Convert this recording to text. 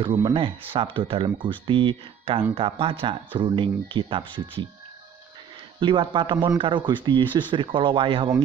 Meneh sabda dalem Gusti kang kapacak jroning kitab suci. Liwat patemon karo Gusti Yesus rikala wayah wengi.